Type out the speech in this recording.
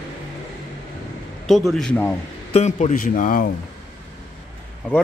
Todo original, tampa original. Agora